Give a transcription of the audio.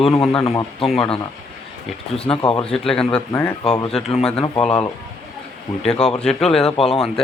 ఉందండి మొత్తం కూడా. ఎటు చూసినా కొబ్బరి చెట్లే కనిపిస్తున్నాయి. కొబ్బరి చెట్ల మధ్యన పొలాలు ఉంటే కొబ్బరి చెట్టు లేదా పొలం అంతే.